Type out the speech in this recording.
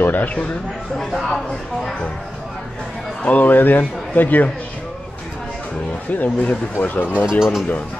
DoorDash order? Cool. All the way at the end. Thank you. Cool. See, I've been here before, so I have no idea what I'm doing.